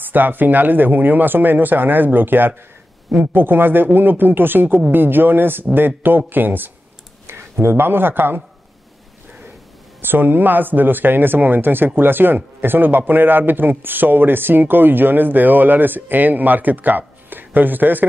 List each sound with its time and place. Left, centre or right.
0.0 s speech: right
7.2 s speech: right
10.0 s speech: right